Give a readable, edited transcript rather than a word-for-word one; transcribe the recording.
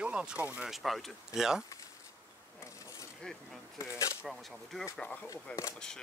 Aan het schoon spuiten. Ja. En op een gegeven moment kwamen ze aan de deur vragen of wij wel eens.